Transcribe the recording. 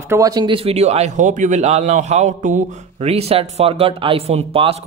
After watching this video, I hope you will all know how to reset forgot iPhone passcode.